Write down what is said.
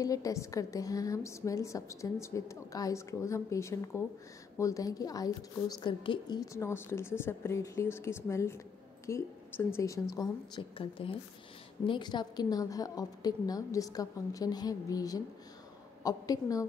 के लिए टेस्ट करते हैं हम smell substance with eyes close. हम पेशेंट को बोलते हैं कि आइज़ क्लोज करके ईच नॉस्ट्रिल से सेपरेटली उसकी स्मेल की सेंसेशंस को हम चेक करते हैं। नेक्स्ट आपकी नर्व है ऑप्टिक नर्व, जिसका फंक्शन है vision. Optic nerve.